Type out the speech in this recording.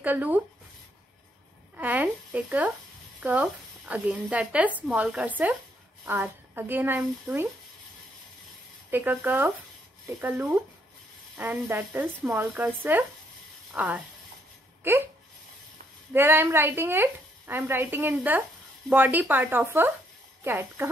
A loop and take a curve again, that is small cursive R. Again I am doing, take a curve, take a loop, and that is small cursive R. Okay, where I am writing it? I am writing in the body part of a cat.